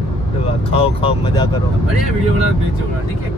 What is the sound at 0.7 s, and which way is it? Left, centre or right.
Speech, centre.